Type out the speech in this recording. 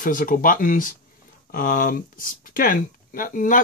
Physical buttons. Again, not